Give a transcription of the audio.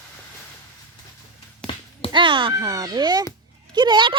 আহারে, কি রে, এটা।